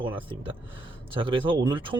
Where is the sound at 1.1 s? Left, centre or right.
Right.